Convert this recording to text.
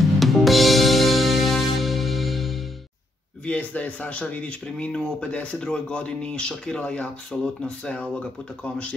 Vijest da je Saša Vidić preminuo u 52. godini šokirala je apsolutno sve, ovoga puta komšije.